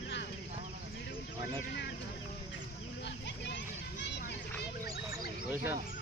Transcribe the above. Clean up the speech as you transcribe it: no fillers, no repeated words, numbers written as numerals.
Next. Position.